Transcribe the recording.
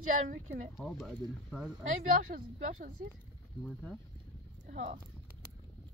جرم می‌کنه. ها، به ابوالفضل. هی، بیا شو زیر، بیا شو زیر. ها.